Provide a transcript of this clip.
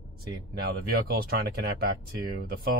See, now the vehicle is trying to connect back to the phone.